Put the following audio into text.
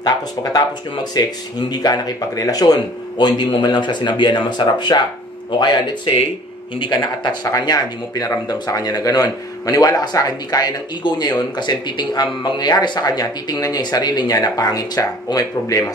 Tapos pagkatapos nyo mag-sex, hindi ka nakipagrelasyon o hindi mo man lang siya sinabihan na masarap siya. O kaya let's say, hindi ka na-attach sa kanya, hindi mo pinaramdam sa kanya na gano'n. Maniwala ka sa akin, hindi kaya ng ego niya yon kasi ang mangyayari sa kanya, titingnan niya yung sarili niya na pangit siya o may problema.